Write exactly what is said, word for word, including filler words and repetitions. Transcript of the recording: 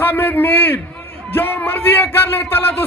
हामिद मीर जो मर्जी है कर ले, तला तो।